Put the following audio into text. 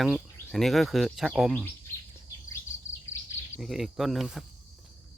อันนี้ก็คือชะอม นี่คืออีกต้นหนึ่งครับ